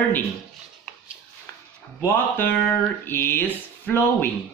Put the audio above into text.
Burning. Water is flowing.